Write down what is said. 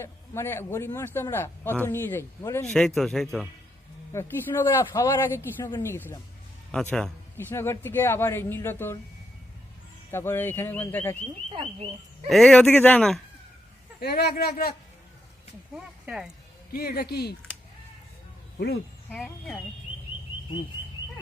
মানে গরিব মানুষ তো আমরা, কত নিয়ে যাই বলেন। সেই তো, সেই তো। কৃষ্ণনগর সবার আগে কৃষ্ণনগর নিয়ে গেছিলাম। আচ্ছা। কৃষ্ণনগর থেকে আবার এই নীলরতন, তারপরে এখানে ওখানে দেখাচ্ছি। এই ওদিকে যায় না। এ রাখ রাখ রাখ। কি এটা কি হলুদ? হ্যাঁ। হলুদ।